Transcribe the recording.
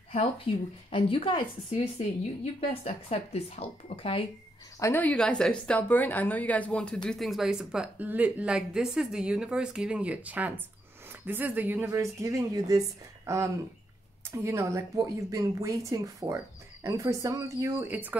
Help you. And you guys, seriously, you best accept this help, okay? I know you guys are stubborn. I know you guys want to do things by yourself, but like, this is the universe giving you a chance. This is the universe giving you this, you know, like what you've been waiting for. And for some of you, it's